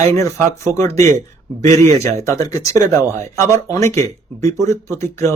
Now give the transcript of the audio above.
আইনের ফাঁক ফোকর দিয়ে বেরিয়ে যায়, তাদেরকে ছেড়ে দেওয়া হয়। আবার অনেকে বিপরীত প্রতিক্রিয়া।